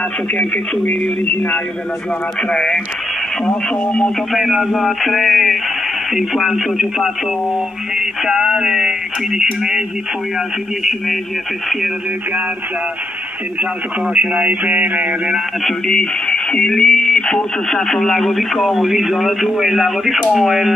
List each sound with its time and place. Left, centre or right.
1.3 s speech: left
2.5 s speech: centre
4.3 s speech: centre
4.7 s speech: centre
8.3 s speech: centre
14.1 s mantra: right
15.9 s speech: left; by 20.7 s centre